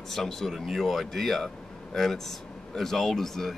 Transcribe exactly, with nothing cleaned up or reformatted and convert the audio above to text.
Some sort of new idea, and it's as old as the